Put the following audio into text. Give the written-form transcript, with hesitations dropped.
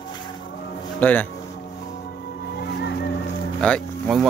Đây này. Đấy, mọi